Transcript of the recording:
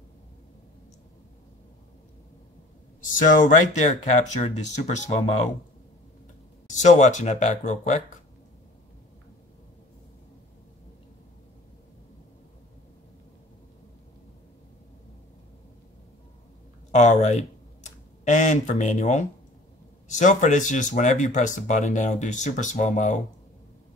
So right there captured the super slow-mo. So watching that back real quick. Alright, and for manual. So for this, just whenever you press the button, then it'll do super slow-mo.